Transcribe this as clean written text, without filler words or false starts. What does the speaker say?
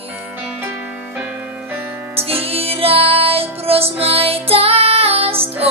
Tvíræð bros mætast.